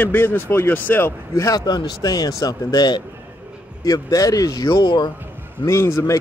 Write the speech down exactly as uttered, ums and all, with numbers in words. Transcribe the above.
In business for yourself, you have to understand something, that if that is your means of making